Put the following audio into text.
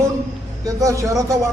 म्हणून त्याचा शहराचा.